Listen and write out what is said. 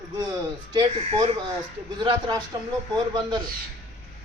State Gujarat రాష్ట్రంలో పోర్బందర్.